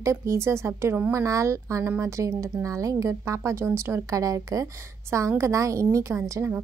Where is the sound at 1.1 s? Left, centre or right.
Right.